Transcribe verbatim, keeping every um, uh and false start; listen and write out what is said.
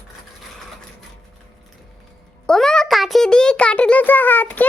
ও মামা, কাঁচি দিয়ে কাটলে তো হাতকে।